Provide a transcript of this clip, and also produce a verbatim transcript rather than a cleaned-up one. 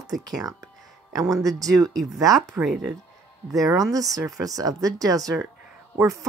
The camp, and when the dew evaporated, there on the surface of the desert were